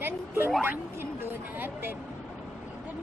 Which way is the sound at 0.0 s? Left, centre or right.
Right.